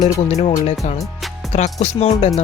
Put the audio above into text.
ഒരു കുന്നിന് മുകളിലേക്കാണ്. ക്രാക്കുസ് മൗണ്ട് എന്നാണ്.